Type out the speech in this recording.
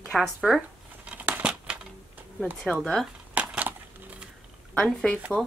Casper, Matilda, Unfaithful.